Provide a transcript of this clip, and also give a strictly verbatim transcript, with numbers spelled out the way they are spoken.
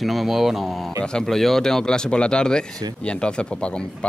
Si no me muevo, no. Por ejemplo, yo tengo clase por la tarde Sí. y entonces, pues para